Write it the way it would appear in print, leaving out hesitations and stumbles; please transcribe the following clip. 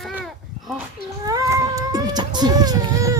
Ih, cak.